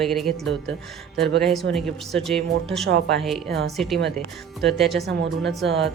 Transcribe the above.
वगैरे घेतलं होतं. तर बघा, हे सोनी गिफ्ट्सचं जे मोठं शॉप आहे सिटीमध्ये, तर त्याच्यासमोरूनच.